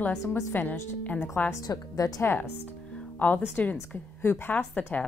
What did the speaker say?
Lesson was finished and the class took the test, all the students who passed the test.